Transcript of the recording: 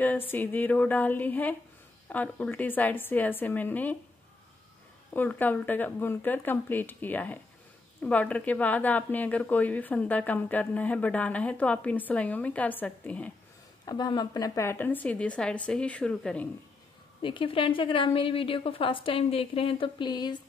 सीधी रो डाल ली है और उल्टी साइड से ऐसे मैंने उल्टा उल्टा बुनकर कंप्लीट किया है। बॉर्डर के बाद आपने अगर कोई भी फंदा कम करना है, बढ़ाना है तो आप इन सिलाइयों में कर सकते हैं। अब हम अपना पैटर्न सीधी साइड से ही शुरू करेंगे। देखिए फ्रेंड्स, अगर आप मेरी वीडियो को फर्स्ट टाइम देख रहे हैं तो प्लीज़।